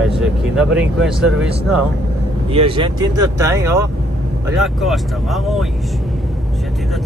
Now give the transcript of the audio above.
Mas aqui não brinco em serviço não. E a gente ainda tem, ó, olha a costa, lá longe. A gente ainda